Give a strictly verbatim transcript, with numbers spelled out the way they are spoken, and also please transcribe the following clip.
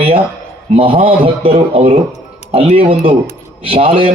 ಮಹಾಭಕ್ತರು ಅವರು. ಅಲ್ಲಿಯೇ ಒಂದು ಶಾಲೆಯನ್ನು.